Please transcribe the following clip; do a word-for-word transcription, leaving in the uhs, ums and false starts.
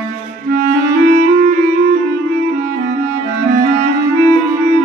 (no speech)